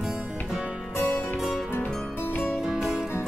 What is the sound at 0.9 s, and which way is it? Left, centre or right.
Music, left.